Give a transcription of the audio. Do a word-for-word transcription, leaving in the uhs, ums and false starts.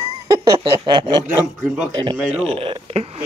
ยกน้ำขึ้นบ่ขึ้นไม่รู้